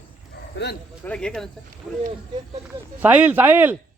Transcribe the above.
Sahil, Sahil.